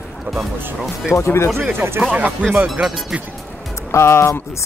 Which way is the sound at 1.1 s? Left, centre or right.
Left.